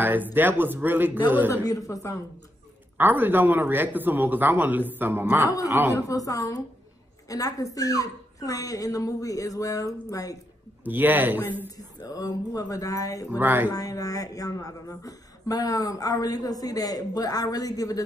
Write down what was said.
That was really good. That was a beautiful song. I really don't want to react to some more because I want to listen to some of my own. That was a beautiful song. And I could see it playing in the movie as well. Like, yes. When whoever died, when the lion died, y'all know, I don't know. But I really could see that. But I really give it a